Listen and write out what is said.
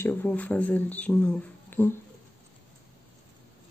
Eu vou fazer de novo aqui.